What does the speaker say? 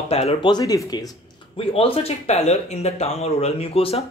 Pallor positive case. We also check pallor in the tongue or oral mucosa.